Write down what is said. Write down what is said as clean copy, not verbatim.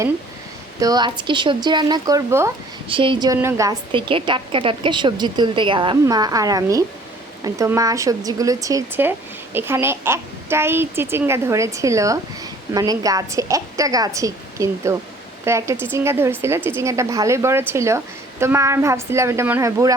তো আজকে সবজি রান্না করব, সেই জন্য গাছ থেকে টাটকা টাটকা সবজি তুলতে গেলাম মা আর আমি। তো মা সবজিগুলো ছিঁড়ছে। এখানে একটাই চিচিঙ্গা ধরেছিল, মানে গাছে একটা গাছই কিন্তু। তো একটা চিচিঙ্গা ধরছিল, চিচিঙ্গাটা ভালোই বড় ছিল। তো মা আর ভাবছিলাম এটা মনে হয় বুড়া।